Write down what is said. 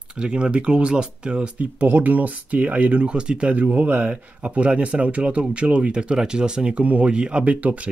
řekněme, vyklouzla z té pohodlnosti a jednoduchosti té druhové a pořádně se naučila to účelový, tak to radši zase někomu hodí, aby to